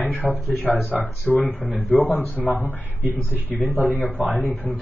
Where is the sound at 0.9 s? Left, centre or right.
Left.